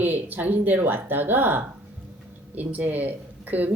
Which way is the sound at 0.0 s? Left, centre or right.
Right.